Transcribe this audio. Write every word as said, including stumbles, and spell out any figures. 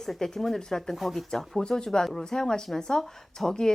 때 뒷문으로 들어왔던 거기 있죠. 보조 주방으로 사용하시면서 저기에.